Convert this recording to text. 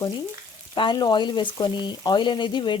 ప్యాన్లో ఆయిల్ వేసుకొని ఆయిల్ అనేది వేడి.